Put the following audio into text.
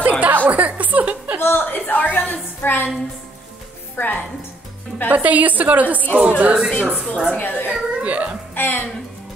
Think that works. Well, it's Ariana's friend's friend. But they used to go to the school. Oh, Jerseys are Same school friends. together. Yeah. And.